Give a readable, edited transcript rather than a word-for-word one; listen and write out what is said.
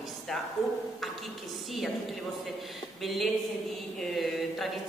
O a chi che sia, tutte le vostre bellezze di tradizione.